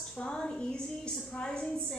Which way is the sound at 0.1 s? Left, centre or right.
Left.